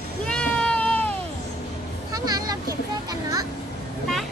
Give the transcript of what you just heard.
เย้ ถ้างั้นเราเก็บช่วยกันเนาะ ไป